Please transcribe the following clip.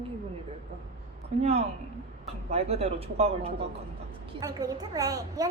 기분이 들까? 그냥 말 그대로 조각을 맞아. 조각한다. 아니 그 유튜브에.